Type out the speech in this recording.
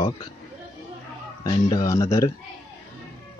And another.